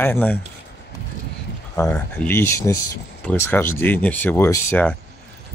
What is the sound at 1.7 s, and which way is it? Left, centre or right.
Speech, centre.